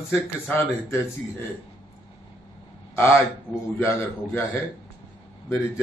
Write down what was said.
से किसान हितैषी हैं, आज वो उजागर हो गया है। मेरे।